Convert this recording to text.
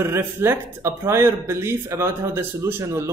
Reflect a prior belief about how the solution will look.